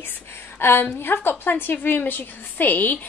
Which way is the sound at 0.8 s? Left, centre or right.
Left.